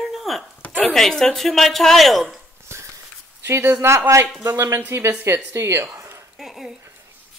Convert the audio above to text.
Not. Okay, so to my child. She does not like the lemon tea biscuits, do you? Mm-mm.